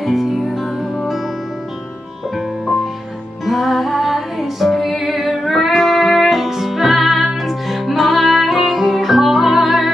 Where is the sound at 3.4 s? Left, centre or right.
Centre.